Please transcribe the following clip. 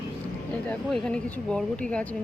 এই দেখো এখানে কিছু বরবটি গাছ।